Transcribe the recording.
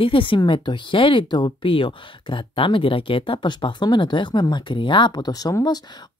Αντίθεση με το χέρι το οποίο κρατάμε τη ρακέτα, προσπαθούμε να το έχουμε μακριά από το σώμα μας.